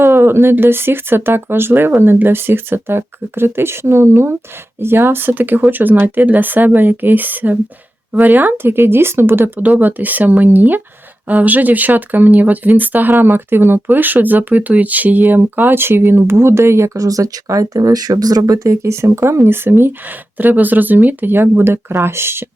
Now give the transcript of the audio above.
Не для всіх це так важливо, не для всіх це так критично. Ну, я все-таки хочу знайти для себе якийсь варіант, який дійсно буде подобатися мені. Вже дівчатка мені в Інстаграм активно пишуть, запитують, чи є МК, чи він буде. Я кажу, зачекайте ви, щоб зробити якийсь МК, мені самій треба зрозуміти, як буде краще.